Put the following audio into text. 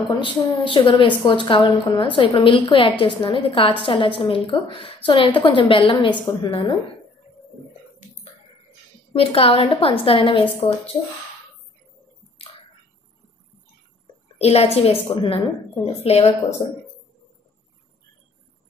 కొంచెం షుగర్ వేసుకోవచ్చు కావాలనుకున్నాను. సో ఇప్పుడు మిల్క్ యాడ్ చేస్తున్నాను. ఇది కాచి చల్లార్చిన మిల్క్. సో నేనైతే కొంచెం బెల్లం వేసుకుంటున్నాను. మీరు కావాలంటే పంచదారైనా వేసుకోవచ్చు. ఇలాచీ వేసుకుంటున్నాను కొంచెం ఫ్లేవర్ కోసం.